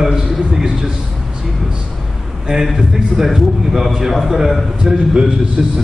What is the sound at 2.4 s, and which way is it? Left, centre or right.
Speech, centre.